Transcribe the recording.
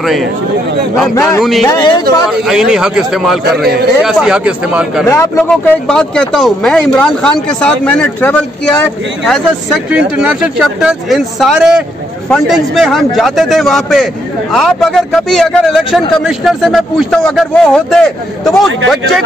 रहे हैं, हम कानूनी और आईनी हक इस्तेमाल कर रहे हैं, सियासी हक इस्तेमाल कर रहे हैं। मैं आप लोगों को एक बात कहता हूँ, मैं इमरान खान के साथ मैंने ट्रेवल किया है as a secretary international chapter. इन सारे फंडिंग्स में हम जाते थे वहाँ पे। आप अगर कभी अगर इलेक्शन कमिश्नर से मैं पूछता हूँ, अगर वो होते तो वो उस बच्चे।